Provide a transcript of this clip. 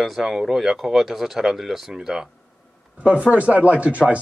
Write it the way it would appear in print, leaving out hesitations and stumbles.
현상으로 약화가 돼서 잘 안 들렸습니다. But first, I'd like to try.